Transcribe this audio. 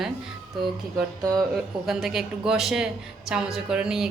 তো কী করতো, ওখান থেকে একটু ঘষে চামচে করে নিয়ে।